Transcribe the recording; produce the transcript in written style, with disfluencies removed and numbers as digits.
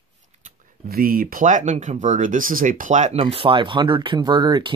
The Platinum converter, this is a Platinum 500 converter. It